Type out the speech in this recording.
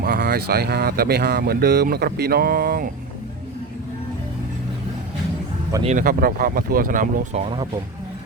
อาหายสายฮาแต่ไม่ฮาเหมือนเดิมนะครับพี่น้อง วันนี้นะครับเราพามาทัวร์สนามหลวง2นะครับผม